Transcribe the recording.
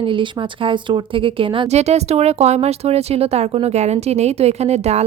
ইলিশ মাছ খায় স্টোর থেকে কেনা, যেটা স্টোরে কয় মাস ধরে ছিল তার কোনো গ্যারান্টি নেই। তো এখানে ডাল।